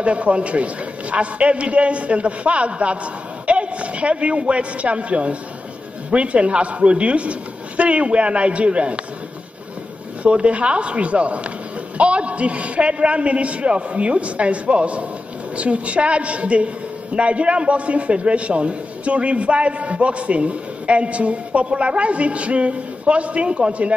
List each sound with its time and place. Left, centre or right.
0.0 s a woman's voice: right
10.2 s a woman's voice: right